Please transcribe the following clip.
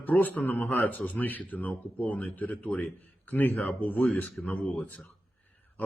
Просто намагаються знищити на окупованій території книги або вивіски на вулицях.